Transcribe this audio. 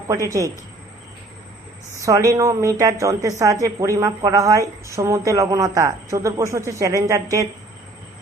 সবকটি ঠিক। সলিনোমিটার যন্ত্রের সাহায্যে পরিমাপ করা হয় সমুদ্রের লবণতা। 14 প্রশ্ন হচ্ছে চ্যালেঞ্জার ডেপথ।